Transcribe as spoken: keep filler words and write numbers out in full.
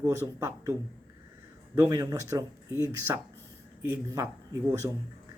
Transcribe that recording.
Igosum pactum Dominum nostrum iigsap, iigmap, igosum.